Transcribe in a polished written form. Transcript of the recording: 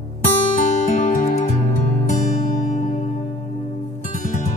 (no speech)